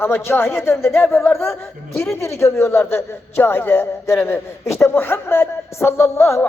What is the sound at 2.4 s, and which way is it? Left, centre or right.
A man's voice, left.